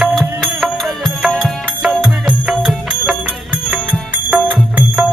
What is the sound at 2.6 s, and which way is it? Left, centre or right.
Music, centre.